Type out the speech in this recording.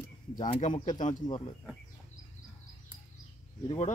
జాంకాయ ముక్క తినొచ్చింది పర్లేదు. ఇది కూడా.